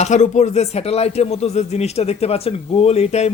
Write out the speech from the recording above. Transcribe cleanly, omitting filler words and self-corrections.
মাথার উপর যে স্যাটেলাইটের মতো যে জিনিসটা দেখতে পাচ্ছেন গোল, এটাই।